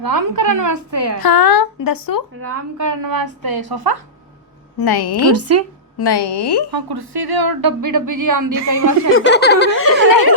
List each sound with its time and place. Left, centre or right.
0.0 s speech: right
1.2 s speech: left
2.4 s speech: right
4.8 s speech: left
5.3 s speech: right
6.0 s a woman's voice: left
6.7 s speech: right
9.1 s a sound: left